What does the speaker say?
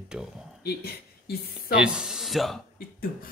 있어. 있어. 있도.